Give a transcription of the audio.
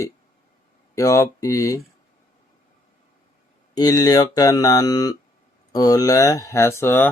Yup E ইল্যক naan ul has.